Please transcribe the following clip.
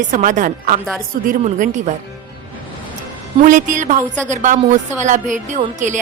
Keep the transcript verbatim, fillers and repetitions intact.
समाधान, आमदार सुधीर मुनगंटीवार. मूल येथील भाऊचा गरबा महोत्सवाला भेट देऊन केले.